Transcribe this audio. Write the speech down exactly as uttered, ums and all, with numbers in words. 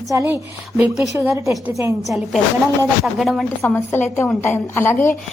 BP sugar test చేయించాలి. పెరగడం లేదా తగ్గడం వంటి సమస్యలు అయితే ఉంటాయి. అలాగే.